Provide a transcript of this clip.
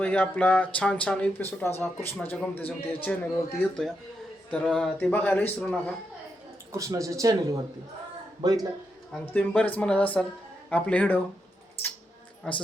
आपला छान छान एपिसोड असा कृष्णाच्या गमते जमते चॅनलवरती येतोय, तर ते बघायला विसरू नका कृष्णाच्या चॅनलवरती बघितलं. आणि तुम्ही बरेच म्हणत असाल आपले हिडो असं.